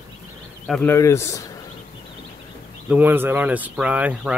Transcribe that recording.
I've noticed the ones that aren't as spry right